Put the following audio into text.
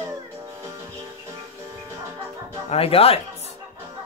I got it.